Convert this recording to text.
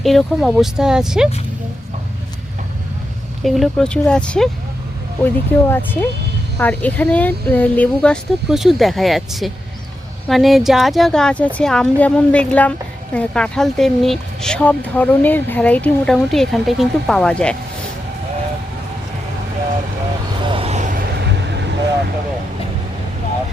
এরকম অবস্থা আছে। এগুলো প্রচুর আছে, ওইদিকেও আছে। আর এখানে লেবু গাছ তো প্রচুর দেখা যাচ্ছে। মানে যা যা গাছ আছে, আম যেমন দেখলাম, কাঁঠাল তেমনি, সব ধরনের ভ্যারাইটি মোটামুটি এখানটায় কিন্তু পাওয়া যায়।